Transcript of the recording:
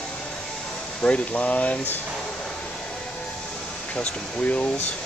Braided lines, custom wheels.